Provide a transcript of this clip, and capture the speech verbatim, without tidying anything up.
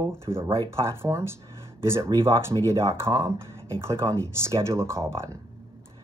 Through the right platforms, visit revox media dot com and click on the Schedule a Call button.